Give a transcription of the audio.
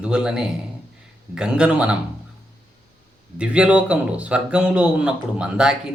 అందువల్లనే గంగను మనం దివ్యలోకంలో స్వర్గములో ఉన్నప్పుడు మందాకిని.